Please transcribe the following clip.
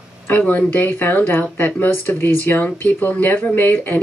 I one day found out that most of these young people never made any.